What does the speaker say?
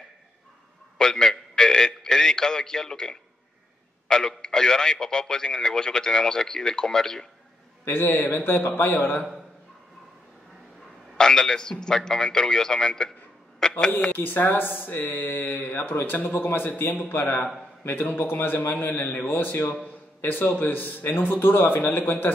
Pues me he dedicado aquí a ayudar a mi papá pues en el negocio que tenemos aquí del comercio. Es de venta de papaya, ¿verdad? Ándales, exactamente, orgullosamente. Oye, quizás aprovechando un poco más el tiempo para meter un poco más de mano en el negocio, eso pues en un futuro, a final de cuentas.